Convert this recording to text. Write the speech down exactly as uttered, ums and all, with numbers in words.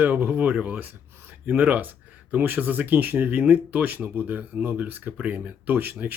Обговорювалося і не раз. Тому що за закінчення війни точно буде Нобелівська премія. Точно. Якщо